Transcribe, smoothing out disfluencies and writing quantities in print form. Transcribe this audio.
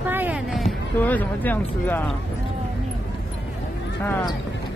发言呢？对，为什么这样子啊？啊。